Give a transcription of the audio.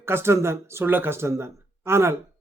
கஷ்டம்தான், சொல்ல கஷ்டம்தான். ஆனால்